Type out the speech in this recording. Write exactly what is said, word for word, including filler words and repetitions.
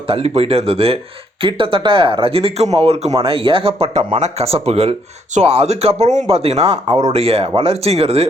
தள்ளி போயிட்டே இருந்தது. கிட்டத்தட்ட ரஜினிக்கும் அவருக்குமான ஏகப்பட்ட மனக்கசப்புகள். ஸோ அதுக்கப்புறமும் பார்த்தீங்கன்னா அவருடைய வளர்ச்சிங்கிறது.